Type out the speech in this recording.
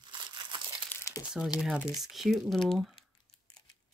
So you have these cute little